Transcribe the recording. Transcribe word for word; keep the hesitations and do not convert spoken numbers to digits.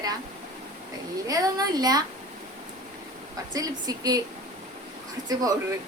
തരാം. വലിയതൊന്നുമില്ല, കുറച്ച് ലിപ്സ്റ്റിക്ക്, കുറച്ച് പൗഡർ.